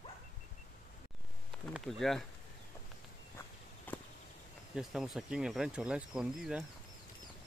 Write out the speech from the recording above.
Bueno, pues ya estamos aquí en el rancho La Escondida.